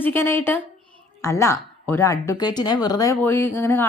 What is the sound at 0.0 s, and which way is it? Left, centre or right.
Speech, centre.